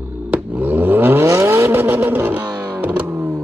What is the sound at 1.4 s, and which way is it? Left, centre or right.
Vehicle, right.